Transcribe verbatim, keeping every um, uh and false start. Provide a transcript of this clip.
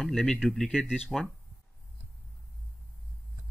Let me duplicate this one.